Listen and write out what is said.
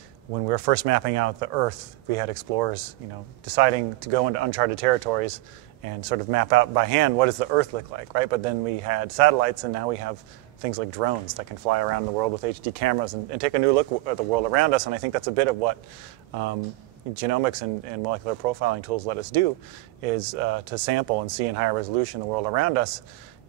When we were first mapping out the Earth, we had explorers, deciding to go into uncharted territories and sort of map out by hand what does the Earth look like, right? But then we had satellites, and now we have things like drones that can fly around the world with HD cameras and take a new look at the world around us. And I think that's a bit of what genomics and molecular profiling tools let us do, is to sample and see in higher resolution the world around us.